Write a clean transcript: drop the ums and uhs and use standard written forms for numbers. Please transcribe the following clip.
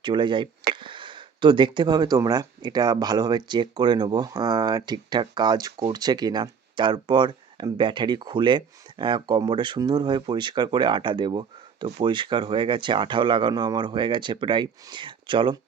চলে যাই। তো দেখতে পাবে তোমরা, এটা ভালোভাবে চেক করে নেবো ঠিকঠাক কাজ করছে কি না। তারপর ব্যাটারি খুলে কম্বোটা সুন্দরভাবে পরিষ্কার করে আটা দেবো। তো পরিষ্কার হয়ে গেছে, আঠাও লাগানো আমার হয়ে গেছে প্রায়। চলো।